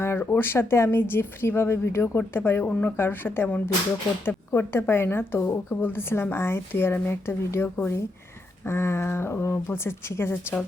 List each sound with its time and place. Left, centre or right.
0.0 s a woman's voice: left